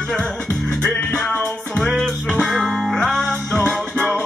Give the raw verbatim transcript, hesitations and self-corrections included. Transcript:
И я услышу радугу.